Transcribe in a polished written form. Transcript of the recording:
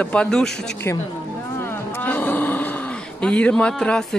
Подушечки. И матрасы.